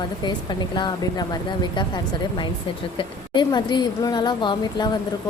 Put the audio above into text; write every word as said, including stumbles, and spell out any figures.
வந்து ஃபேஸ் பண்ணிக்கலாம் அப்படின்ற மாதிரி தான் விகா ஃபேன்ஸோடைய மைண்ட் செட் இருக்குது. அதே மாதிரி இவ்வளோ நாளாக வாமிட்லாம் வந்திருக்கும்.